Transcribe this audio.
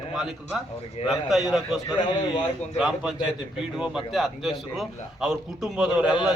ಮಾಲೀಕರನ್ನ ರಕ್ತ ಹೀರಕ್ಕೋಸ್ಕರ ಈ ಗ್ರಾಮ ಪಂಚಾಯತಿ PDO ಮತ್ತೆ ಅಧ್ಯಕ್ಷರು ಅವ್ರ ಕುಟುಂಬದವರೆಲ್ಲ.